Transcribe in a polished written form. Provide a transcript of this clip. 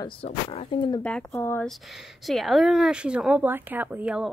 Somewhere, I think in the back paws. So yeah, other than that, she's an all black cat with yellow.